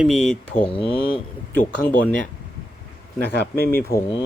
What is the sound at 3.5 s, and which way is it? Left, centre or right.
Speech, right.